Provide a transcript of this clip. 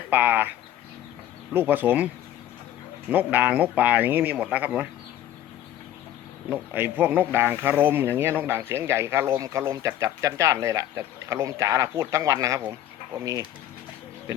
ป่า ลูกผสม นกด่างนกป่าอย่างนี้มีหมดนะครับนะ นกไอ้พวกนกด่างคารมอย่างเงี้ยนกด่างเสียงใหญ่คารมคารมจัดจัดจ้านจ้านเลยล่ะจะคารมจ๋านะพูดทั้งวันนะครับ ผมก็มี เป็น